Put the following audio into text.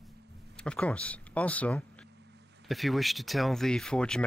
Of course. Also, if you wish to tell the Forge